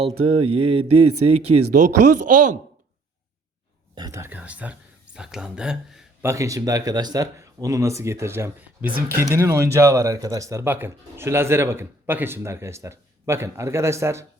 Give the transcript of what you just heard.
6, 7, 8, 9, 10. Evet arkadaşlar, saklandı. Bakın şimdi arkadaşlar, onu nasıl getireceğim. Bizim kedinin oyuncağı var arkadaşlar. Bakın şu lazere bakın. Bakın şimdi arkadaşlar. Bakın arkadaşlar.